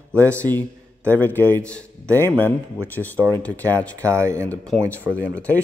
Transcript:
Lessie, David Gates, Damon, which is starting to catch Kai in the points for the invitation.